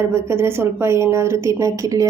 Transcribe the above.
ಇರಬೇಕಾದ್ರೆ ಸ್ವಲ್ಪ ಏನಾದರೂ ತಿನ್ನೋಕ್ಕಿರಲಿ.